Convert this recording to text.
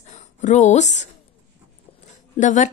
Rows, the